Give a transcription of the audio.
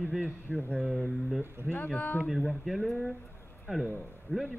Sur le ring Saône-et-Loire Galop. Alors, le